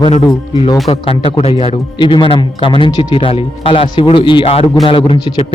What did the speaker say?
రావణుడు లోక కంటకుడయ్యాడు. ఇవి మనం గమనించి తీరాలి. అలా శివుడు ఈ 6 గుణాల గురించి చెప్పిన.